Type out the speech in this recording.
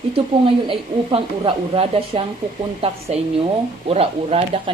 Ito po ngayon ay upang ura-urada siyang kukontak sa inyo, ura-urada ka.